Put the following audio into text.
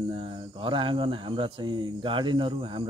घर आँगन, हाम्रा चाहिँ गार्डनहरू, हाम्रा।